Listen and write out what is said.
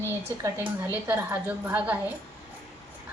आणि याची कटिंग झाली तर हा जो भाग आहे.